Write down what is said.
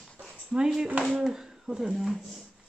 Maybe it was a, I don't know.